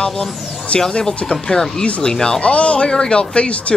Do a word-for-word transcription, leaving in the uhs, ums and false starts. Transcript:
See, I was able to compare them easily now. Oh, here we go, phase two.